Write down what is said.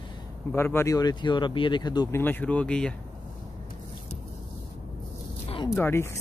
बर्फबारी हो रही थी और अभी ये देखें धूप निकलना शुरू हो गई है। गाड़ी।